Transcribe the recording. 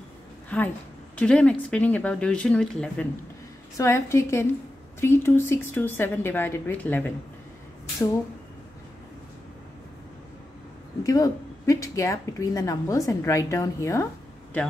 Hi, today I'm explaining about division with 11. So I have taken 32627 divided with 11. So give a bit gap between the numbers and write down here down.